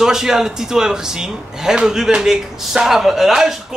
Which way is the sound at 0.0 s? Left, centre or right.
Centre.